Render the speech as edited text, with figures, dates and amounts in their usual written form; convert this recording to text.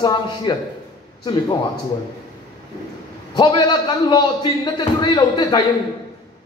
Chang hriat chumi kawngah chuan khawvela kan hlawhtlinna te chu rei lo te daih a ni.